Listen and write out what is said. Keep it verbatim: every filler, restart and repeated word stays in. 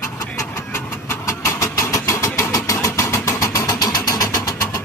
(no speech)